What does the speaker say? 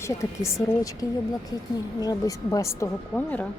Ще такі сорочки є блакитні, вже без того коміра.